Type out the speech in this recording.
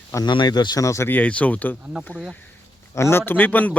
अण्णांनाही दर्शनासाठी यायचं होतं. अण्णा पुढे या. अण्णा, तुम्ही पण.